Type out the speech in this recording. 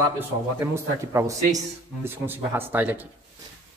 Lá, pessoal, vou até mostrar aqui pra vocês. Vamos ver se consigo arrastar ele aqui.